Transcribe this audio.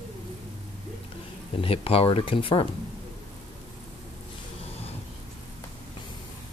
And hit power to confirm.